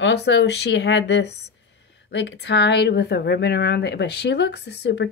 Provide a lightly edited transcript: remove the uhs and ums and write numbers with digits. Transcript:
Also, she had this like tied with a ribbon around it, but she looks super